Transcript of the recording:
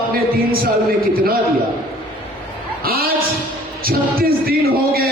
आपने 3 साल में कितना दिया? आज 36 दिन हो गए।